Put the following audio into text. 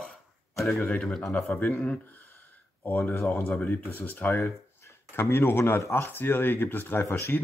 Alle Geräte miteinander verbinden und ist auch unser beliebtestes Teil. Camino 108 Serie gibt es drei verschiedene.